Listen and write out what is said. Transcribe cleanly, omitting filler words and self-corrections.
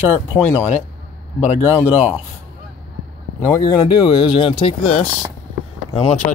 Sharp point on it, but I ground it off. Now what you're going to do is you're going to take this, and I'm going to try